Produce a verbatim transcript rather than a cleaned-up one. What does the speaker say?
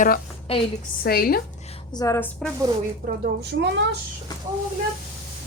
L X L. Зараз приберу і продовжимо наш огляд.